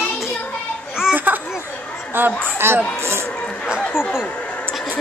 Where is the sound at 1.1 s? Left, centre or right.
Right.